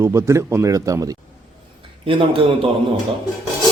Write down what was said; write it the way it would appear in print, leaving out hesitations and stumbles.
രൂപത്തിൽ ഒന്ന് എടുത്താൽ മതി. ഇനി നമുക്കിതൊന്ന് തുറന്ന് നോക്കാം.